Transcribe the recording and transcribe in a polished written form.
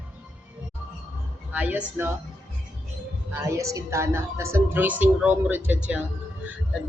Ayos, no? Ayos gid tana. Tas ang dressing room rugya dya.